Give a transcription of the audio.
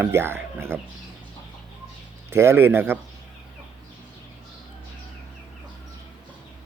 ำยานะครับ แท้เลยนะครับ